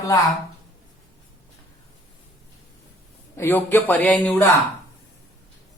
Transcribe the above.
आपला योग्य पर्याय निवडा.